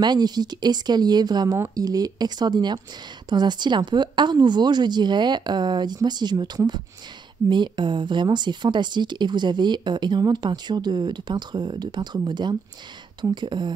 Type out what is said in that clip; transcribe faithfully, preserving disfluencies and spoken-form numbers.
Magnifique escalier, vraiment, il est extraordinaire. Dans un style un peu art nouveau, je dirais. Euh, dites-moi si je me trompe. Mais euh, vraiment, c'est fantastique. Et vous avez euh, énormément de peintures de, de peintres, de peintres modernes. Donc, euh,